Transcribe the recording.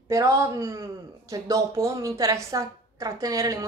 Però, cioè, dopo mi interessa trattenere le